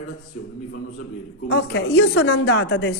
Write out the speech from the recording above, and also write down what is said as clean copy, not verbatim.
Relazione mi fanno sapere come Ok, io sono andata adesso.